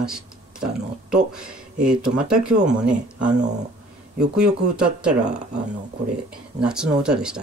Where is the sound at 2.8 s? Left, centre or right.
Right.